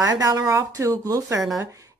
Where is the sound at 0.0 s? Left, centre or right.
Right.